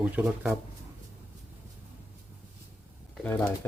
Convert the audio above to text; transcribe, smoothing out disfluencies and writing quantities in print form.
งชูรสครับ หลายๆ